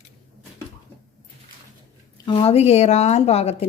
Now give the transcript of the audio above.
ആവി കയറാൻ പാകത്തിന്.